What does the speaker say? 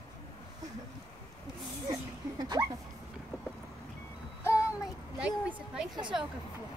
Oh my god. Lijkt op iets. Ik ga zo ook even volgen.